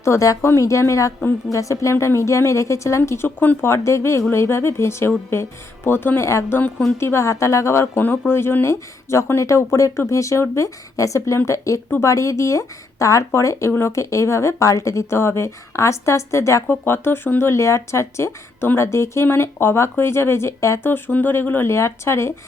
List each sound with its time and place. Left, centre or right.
0.0 s speech: left
3.2 s speech: left
3.7 s speech: left
7.9 s speech: left
20.9 s speech: left